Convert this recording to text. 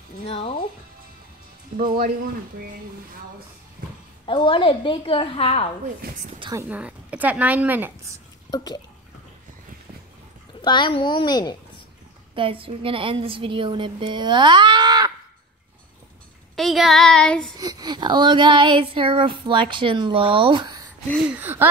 No. But why do you want a brand new house? I want a bigger house. Wait, what's the time at? It's at 9 minutes. Okay. 5 more minutes. Guys, we're gonna end this video in a bit. Ah! Hey guys. Hello guys. Her reflection, lol.